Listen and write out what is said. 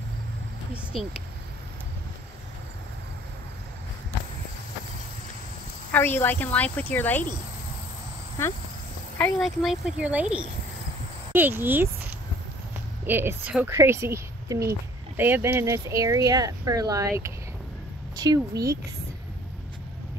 You stink. How are you liking life with your lady? Huh? How are you liking life with your lady? Piggies. It is so crazy to me. They have been in this area for like 2 weeks.